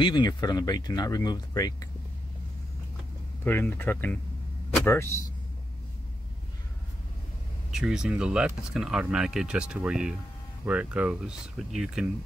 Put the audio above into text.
Leaving your foot on the brake, do not remove the brake. Put in the truck in reverse. Choosing the left, it's going to automatically adjust to where it goes, but you can